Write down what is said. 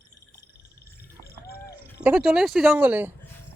দেখো চলে এসেছি জঙ্গলে।